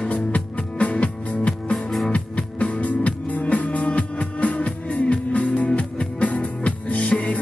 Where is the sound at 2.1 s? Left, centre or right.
Left.